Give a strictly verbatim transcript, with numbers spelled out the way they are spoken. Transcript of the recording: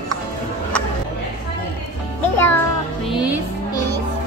Hello. Please. Please.